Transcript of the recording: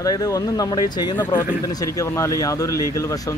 അതായത് ഒന്നും നമ്മുടെ ഈ ചെയ്യുന്ന പ്രവർത്തനത്തിന് ശരിക്കും പറഞ്ഞാൽ യാതൊരു ലീഗൽ വശവും.